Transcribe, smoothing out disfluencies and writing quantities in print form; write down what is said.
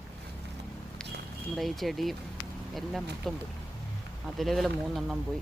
നമ്മുടെ ഈ ചെടിയും എല്ലാം മൊത്തം പോയി. മതിലുകൾ 3 എണ്ണം പോയി.